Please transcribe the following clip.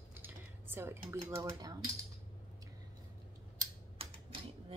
So it can be lower down. Right.